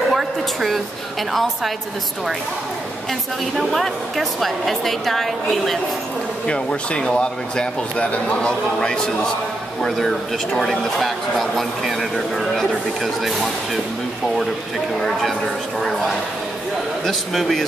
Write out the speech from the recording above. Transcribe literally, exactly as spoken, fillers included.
Report the truth and all sides of the story. And so, you know what? Guess what? As they die, we live. You know, we're seeing a lot of examples of that in the local races where they're distorting the facts about one candidate or another because they want to move forward a particular agenda or storyline. This movie is